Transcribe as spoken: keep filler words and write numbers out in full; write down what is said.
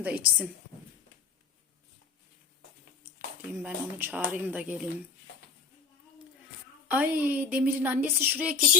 Da içsin. Gideyim ben onu çağırayım da geleyim. Ay, Demir'in annesi şuraya kedi.